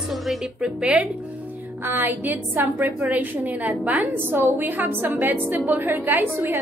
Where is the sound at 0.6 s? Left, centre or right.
Centre.